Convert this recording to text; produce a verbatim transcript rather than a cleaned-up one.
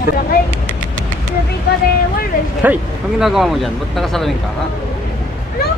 Okay. Sabi ko de Wolves. Hey! Anong ginagawa mo dyan? Ba't nakasalamin ka, ha? Ano?